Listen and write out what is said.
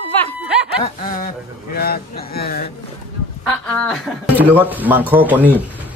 ৰুটিৰ লগত মাংস, কণী।